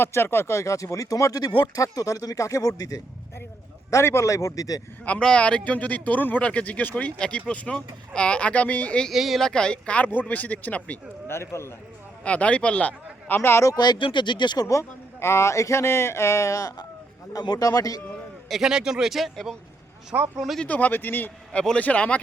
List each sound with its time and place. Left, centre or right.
0.0 s speech: left
3.9 s a man's voice: left
5.2 s speech: centre
9.1 s speech: centre
9.4 s speech: centre
11.3 s speech: left
12.2 s speech: left
14.6 s speech: left
17.3 s speech: left
18.6 s speech: centre
20.1 s speech: right
20.7 s a man's voice: left
21.5 s speech: centre